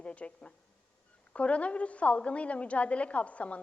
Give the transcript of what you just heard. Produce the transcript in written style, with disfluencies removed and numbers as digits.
Mi? Koronavirüs salgınıyla mücadele kapsamında.